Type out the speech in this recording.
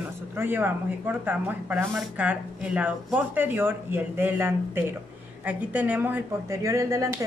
Nosotros llevamos y cortamos es para marcar el lado posterior y el delantero. Aquí tenemos el posterior y el delantero.